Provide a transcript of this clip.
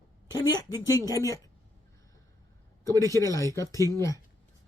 แค่เนี้ย จริง ๆ แค่เนี้ย ก็ไม่ได้คิดอะไรก็ทิ้งไป